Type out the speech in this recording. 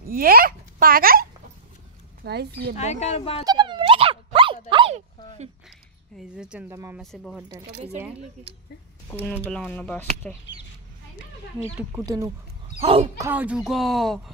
ये पागल गाइस, ये गाइस चंदा मामा से बहुत डरती है। टिक्कू ਨੂੰ बुलाने वास्ते। मैं टिक्कू तेनू हाउ खा जूगा।